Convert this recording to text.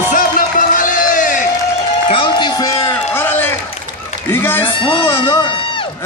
What's up, Napa Valley? County Fair, órale. You guys full, ¿no?